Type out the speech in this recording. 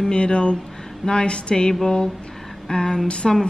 Middle, nice table, and some of